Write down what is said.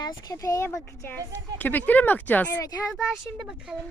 Köpeğe bakacağız. Köpeklere mi bakacağız? Evet, hatta şimdi bakalım.